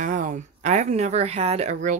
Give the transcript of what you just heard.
Wow, I've never had a real